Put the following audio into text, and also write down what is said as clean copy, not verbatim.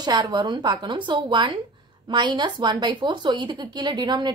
Share வரும்னு பார்க்கணும். So 1 minus 1 by 4. So இதுக்கு கீழே டினாமினேட்டர்.